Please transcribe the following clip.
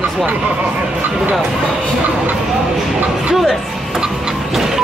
This one. Here we go. Let's do this!